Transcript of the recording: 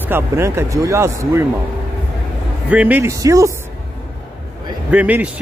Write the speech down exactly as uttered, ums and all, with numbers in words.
Branca de olho azul, irmão. Vermelho estilos? Oi? Vermelho estilos.